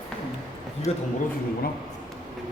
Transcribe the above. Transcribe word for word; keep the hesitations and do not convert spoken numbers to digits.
네가 더 멀어지는구나.